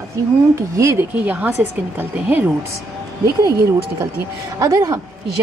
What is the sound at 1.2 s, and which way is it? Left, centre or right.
Speech, centre.